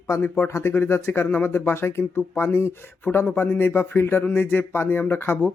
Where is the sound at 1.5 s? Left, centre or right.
Left.